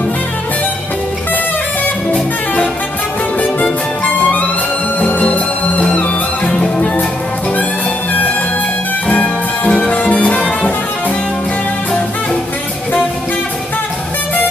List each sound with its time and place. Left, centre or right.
3.3 s music: left
5.0 s music: left
9.0 s music: left